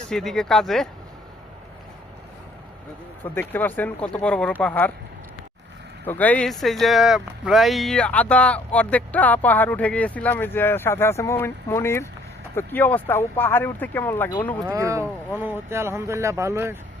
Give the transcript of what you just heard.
এদিকে কাজে। তো দেখতে পাচ্ছেন কত বড় বড় পাহাড়। তো গাইস, এই যে প্রায় আধা অর্ধেকটা পাহাড় উঠে গিয়েছিলাম। এই যে সাথে আছে মনির। তো কি অবস্থা, ও পাহাড়ে উঠতে কেমন লাগে, অনুভূতি কিরকম? অনুভূতি আলহামদুলিল্লাহ ভালোই।